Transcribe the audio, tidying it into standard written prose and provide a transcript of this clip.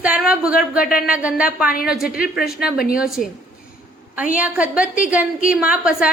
વિસ્તારમાં ભૂગર્ભ ગટરના ગંદા પાણીનો જટિલ પ્રશ્ન બન્યો છે. અહીંયા ખદબદતી ગંદકીમાં પસાર.